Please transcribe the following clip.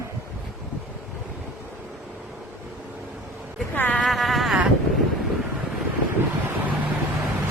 ค่ะ